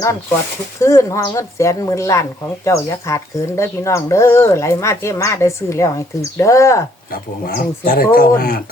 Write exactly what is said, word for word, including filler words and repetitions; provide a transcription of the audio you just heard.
นอนกอดทุกคืนห้องเงินแสนหมื่นล้านของเจ้าอย่าขาดเขินเด้อพี่น้องเด้อไหลมาเทมาได้ซื้อแล้วให้ถือเด้อ ครับผมเอา สู่ จะได้เก้าห้า